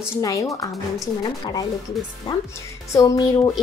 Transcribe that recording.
ఉన్నాయో ఆ మోల్డ్స్ని మనం కడాయిలోకి వేసుకుందాం. సో మీరు